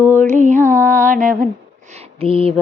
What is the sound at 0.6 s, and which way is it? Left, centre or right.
Music, centre.